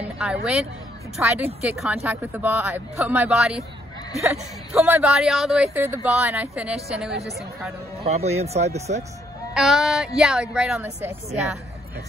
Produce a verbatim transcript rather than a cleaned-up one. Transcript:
I went, tried to get contact with the ball. I put my body, put my body all the way through the ball, and I finished, and it was just incredible. Probably inside the six? Uh, yeah, like right on the six, yeah. yeah.